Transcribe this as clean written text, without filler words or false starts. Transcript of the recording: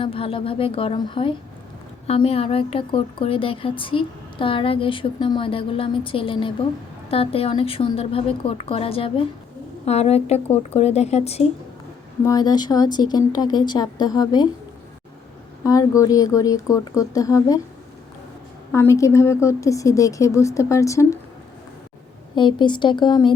ভালোভাবে গরম হয়। আমি আরও একটা কোট করে দেখাচ্ছি। তার আগে শুকনো ময়দাগুলো আমি চেলে নেব, তাতে অনেক সুন্দরভাবে কোট করা যাবে। আরও একটা কোট করে দেখাচ্ছি। ময়দা সহ চিকেনটাকে চাপতে হবে আর গড়িয়ে গড়িয়ে কোট করতে হবে। আমি কিভাবে করতেছি দেখে বুঝতে পারছেন। এই পিসটাকেও আমি